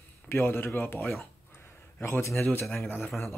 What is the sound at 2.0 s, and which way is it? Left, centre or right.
Speech, left.